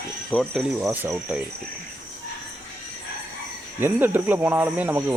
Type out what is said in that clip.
Totally wash out ஆகிருக்கு. எந்த ட்ரிக்கில் போனாலுமே நமக்கு.